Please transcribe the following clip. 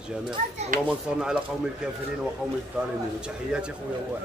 الجميع. اللهم انصرنا على قوم الكافرين وقوم الظالمين. وتحياتي خويا واحد.